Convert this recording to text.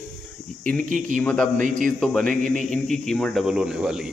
इनकी कीमत अब नई चीज़ तो बनेगी नहीं, इनकी कीमत डबल होने वाली है।